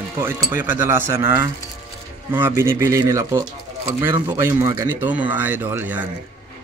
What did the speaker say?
Po, ito po yung kadalasan na mga binibili nila po. Pag mayroon po kayong mga ganito, mga idol, yan.